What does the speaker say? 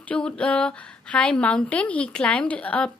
To the high mountain. He climbed up.